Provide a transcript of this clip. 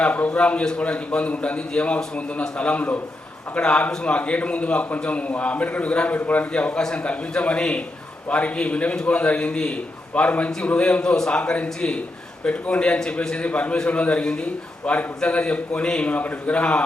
Programme చేసుకోవడానికి ఇబ్బంది ఉంటుంది. జిఎం ఆఫీస్ ముందున్న స్థలంలో అక్కడ ఆఫీస్ ఆ గేటు ముందు మాకు కొంచెం అంబేద్కర్ విగ్రహం పెట్టుకోవడానికి అవకాశం కల్పించమని వారికి విన్నవించుకోవడం జరిగింది. వారు మంచి హృదయంతో సహకరించి పెట్టుకోండి అని చెప్పేసి పర్మిషన్ ఇవ్వడం జరిగింది. వారి కృతజ్ఞత చెప్పుకొని మేము అక్కడ విగ్రహ.